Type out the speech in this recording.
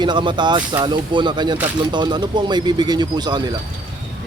Pinakamataas sa loob po ng kanyang 3 taon. Ano po ang maibibigay niyo po sa kanila?